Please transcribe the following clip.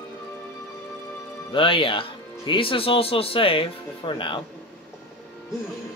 But yeah, peace is also safe for now.